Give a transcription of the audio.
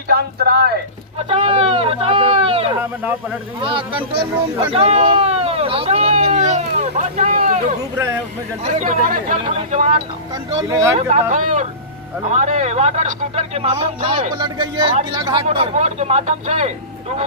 राय। नाव पलट गई है। Control room, control room, नाव पलट गई है। जो डूब रहे हैं उसमें जल्दी हमारे जल पुलिस जवान कंट्रोल रूम हमारे वाटर स्कूटर के माध्यम से पलट गई है किला घाट पर। बोट के माध्यम से।